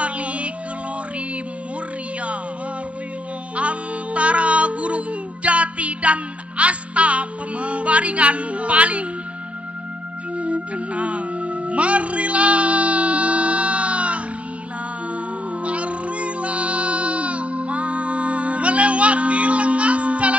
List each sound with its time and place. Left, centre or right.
0.0 s music: right
3.5 s music: right
10.3 s music: right
15.6 s music: right